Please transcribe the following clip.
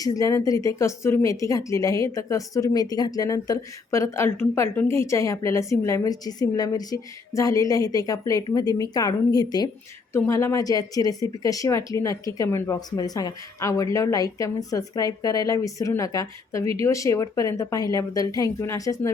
शिजल्यानंतर इथे कस्तुरी मेथी घातलेली आहे. तर कस्तुरी मेथी घातल्यानंतर परत अलटून पालटून घ्यायची आहे आपल्याला सिमला मिरची. सिमला मिरची झालेली आहे, ते एका प्लेटमध्ये मी काढून घेते. तुम्हाला माझी आजची रेसिपी कशी वाटली नक्की कमेंट बॉक्समध्ये सांगा. आवडल्यावर like, comment, subscribe करायला विसरू नका. तर व्हिडिओ शेवटपर्यंत पाहिल्याबद्दल thank you. अशाच नवीन.